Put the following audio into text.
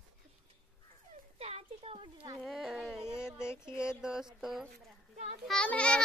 ये देखिए दोस्तों। हम हैं।